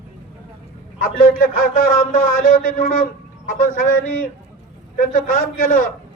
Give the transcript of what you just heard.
आपल्या इथले खासदार, आमदार आले होते निवडून, आपण सगळ्यांनी त्यांचं काम केलं.